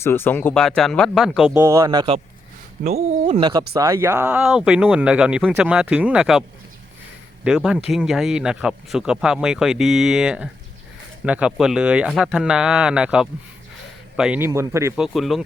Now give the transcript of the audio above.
สุสงฆ์ครูบาอาจารย์วัดบ้านเกาบอนะครับ นู่นนะครับสายยาวไปนู่นนะครับนี่เพิ่งจะมาถึงนะครับ เดอบ้านเค็งใหญ่นะครับ สุขภาพไม่ค่อยดี นะครับ ก็เลยอาราธนานะครับ ไปนิมนต์พระเดชพระคุณหลวง